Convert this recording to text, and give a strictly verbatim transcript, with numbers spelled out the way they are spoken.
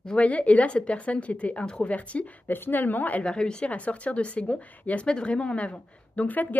Vous voyez? Et là, cette personne qui était introvertie, bah, finalement, elle va réussir à sortir de ses gonds et à se mettre vraiment en avant. Donc faites gaffe.